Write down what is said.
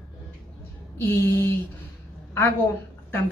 Y hago también.